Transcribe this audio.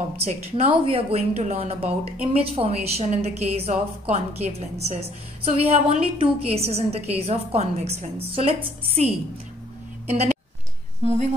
Object. Now we are going to learn about image formation in the case of concave lenses. So we have only two cases in the case of convex lens. So let's see. In the moving